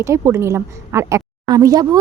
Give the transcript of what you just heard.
এটাই পরে নিলাম। আর আমি যাব।